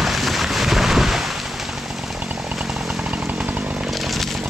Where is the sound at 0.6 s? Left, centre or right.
Centre.